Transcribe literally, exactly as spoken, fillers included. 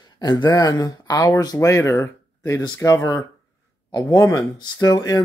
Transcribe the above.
And then, hours later, they discover a woman still in.